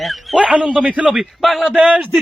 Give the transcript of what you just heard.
ওই আনন্দ মিছিল হবি বাংলাদেশ।